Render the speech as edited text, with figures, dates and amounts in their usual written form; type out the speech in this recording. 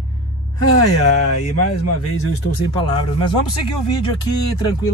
Ai, ai, mais uma vez eu estou sem palavras, mas vamos seguir o vídeo aqui tranquilo.